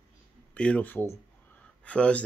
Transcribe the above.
Beautiful. First.